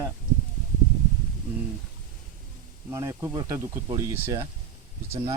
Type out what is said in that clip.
মানে খুব একটা দুঃখ পড়ে গেছে, বুঝছেন না?